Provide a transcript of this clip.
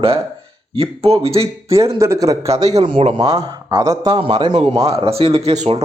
இப்போ விஜய் தேர்ந்தெடுக்கிற கதைகள் மூலமாக அதைத்தான் மறைமுகமாக ரசிகர்களுக்கே சொல்கிற.